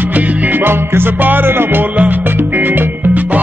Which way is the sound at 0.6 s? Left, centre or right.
Right.